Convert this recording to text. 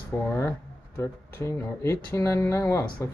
For 13 or $18.99. Wow, it's like